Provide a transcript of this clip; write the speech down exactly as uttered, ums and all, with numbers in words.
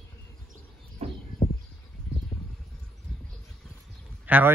Hai.